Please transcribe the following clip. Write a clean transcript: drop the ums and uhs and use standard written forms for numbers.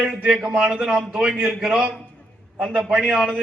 இயக்கமானது நாம் துவங்கி இருக்கிறோம். அந்த பணியானது.